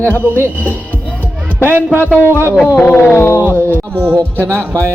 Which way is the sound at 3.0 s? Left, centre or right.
Left.